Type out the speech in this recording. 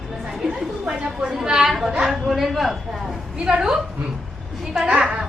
सांगितलं तू माझ्या पोरी बघा. बोलेल बघ. मी काढू? मी काढू? हा.